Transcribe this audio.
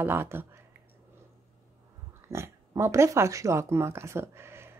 Lată. Ne. Mă prefac și eu acum ca să.